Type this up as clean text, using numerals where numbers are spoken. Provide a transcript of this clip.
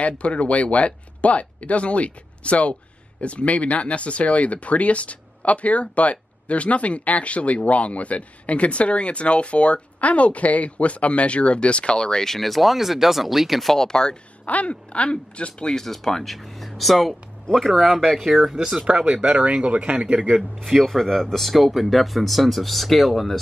Had put it away wet, but it doesn't leak. So it's maybe not necessarily the prettiest up here, but there's nothing actually wrong with it. And considering it's an 04, I'm okay with a measure of discoloration. As long as it doesn't leak and fall apart, I'm just pleased as punch. So looking around back here, this is probably a better angle to kind of get a good feel for the scope and depth and sense of scale in this.